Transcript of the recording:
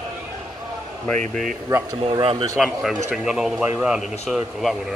Maybe wrapped them all around this lamppost and gone all the way around in a circle. That would have